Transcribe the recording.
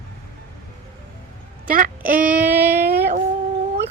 จ๊ะเอโอ้ย